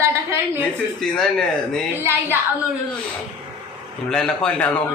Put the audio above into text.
നീ 16 തന്നെ നീ. ഇല്ല ഇല്ല, ഒന്നുകൂടി ഒന്നുകൂടി. ഇവിടെ എന്നെ കൊല്ലാൻ നോക്കി.